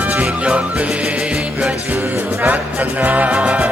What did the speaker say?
ชีพยอมพลีเพื่อชื่อรัตนา